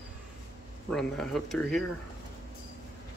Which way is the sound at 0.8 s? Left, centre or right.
Centre.